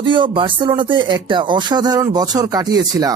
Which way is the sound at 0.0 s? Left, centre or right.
Centre.